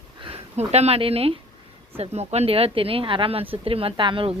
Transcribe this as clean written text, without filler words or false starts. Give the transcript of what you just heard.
ಊಟ ಮಾಡೀನಿ, ಸ್ವಲ್ಪ ಮಕ್ಕೊಂಡು ಹೇಳ್ತೀನಿ, ಆರಾಮ ಅನ್ಸುತ್ತೆ ರೀ. ಮತ್ತು ಆಮೇಲೆ.